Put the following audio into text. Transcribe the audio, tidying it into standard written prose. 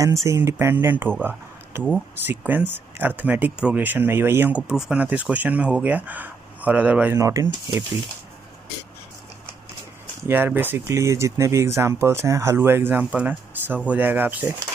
N से independent होगा तो वो sequence arithmetic progression में ही। वही हमको प्रूफ करना था इस क्वेश्चन में, हो गया, और otherwise not in AP। यार बेसिकली ये जितने भी एग्जाम्पल्स हैं हलवा एग्जाम्पल हैं, सब हो जाएगा आपसे।